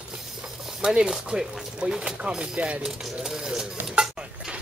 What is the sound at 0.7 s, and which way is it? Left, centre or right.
Chopping, centre.